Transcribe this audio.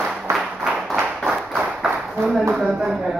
そんなに簡単か。